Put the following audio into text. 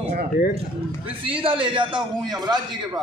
फिर सीधा ले जाता हूँ यमराज जी के पास।